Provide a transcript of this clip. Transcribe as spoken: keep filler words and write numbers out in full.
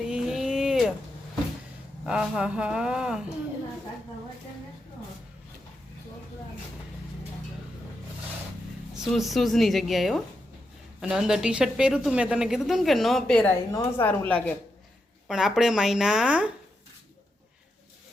ઈ. આહા હા. શૂઝ શૂઝની જગ્યાએ હો. અને અંદર ટી શર્ટ પહેર્યું તું. મેં તને કીધું તું ને કે ન પહેરાય, ન સારું લાગે, પણ આપણે માયના.